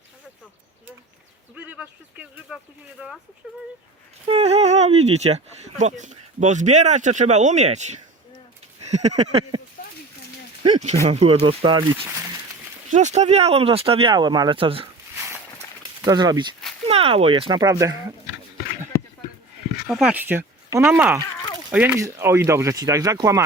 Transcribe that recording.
Ale co, że wyrywasz wszystkie grzyby, a później je do lasu przywozisz? Aha, widzicie. Bo zbierać to trzeba umieć. Nie zostawić, a nie. Trzeba było zostawić. Zostawiałem, zostawiałem, ale co zrobić? Mało jest, naprawdę. Popatrzcie, ona ma. O, ja nie, o i dobrze ci tak, zakłamałem.